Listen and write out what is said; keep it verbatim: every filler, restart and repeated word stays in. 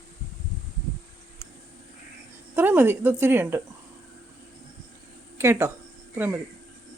ഇത്രയും മതി, ഇതൊത്തിരി ഉണ്ട് കേട്ടോ, ഇത്രയും മതി.